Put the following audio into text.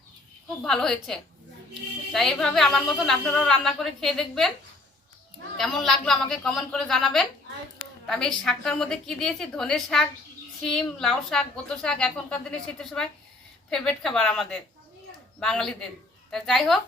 খুব ভালো হয়েছে। তাই এইভাবে আমার মতন আপনারাও রান্না করে খেয়ে দেখবেন, কেমন লাগলো আমাকে কমেন্ট করে জানাবেন। তা আমি এই শাকটার মধ্যে কি দিয়েছি, ধনে শাক, শিম, লাউ শাক, গোতো শাক, এখনকার দিনে শীতের সময় ফেভারিট খাবার আমাদের বাঙালিদের। তা যাই হোক।